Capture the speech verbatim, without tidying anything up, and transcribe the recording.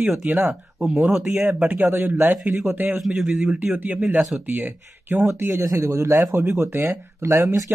होती है ना वो मोर होती है, बट क्या होता है जो लाइओफिलिक होते हैं उसमें जो विजिबिलिटी होती है अपनी लेस होती है। क्यों होती है? जैसे देखो जो लाइओफोबिक होते हैं तो लाइओ मीन्स क्या?